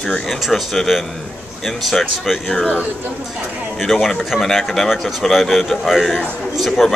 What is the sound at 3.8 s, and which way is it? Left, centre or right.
Speech, centre.